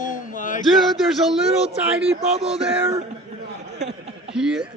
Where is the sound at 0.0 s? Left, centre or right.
Left.